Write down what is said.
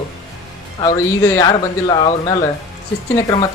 ಅವರು ಈಗ ಯಾರು ಬಂದಿಲ್ಲ, ಅವ್ರ ಮೇಲೆ ಶಿಸ್ತಿನ ಕ್ರಮ.